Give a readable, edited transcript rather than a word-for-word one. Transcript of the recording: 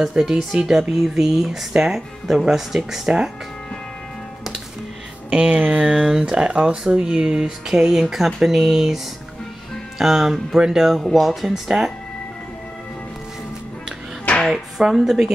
The DCWV stack, the rustic stack. And I also use K and Company's Brenda Walton stack. All right, from the beginning.